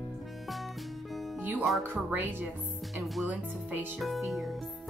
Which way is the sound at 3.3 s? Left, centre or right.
Right.